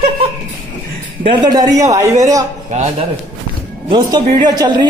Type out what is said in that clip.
डर तो डर ही है भाई मेरे। कहाँ डर? दोस्तों वीडियो चल रही है।